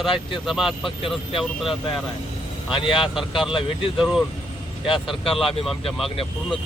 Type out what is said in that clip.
राष्ट्रीय समाज पक्ष रस्त्यावर उतरायला तयार आहे आणि या सरकारला वेठीस धरून या सरकारला आम्ही आमच्या मागण्या पूर्ण.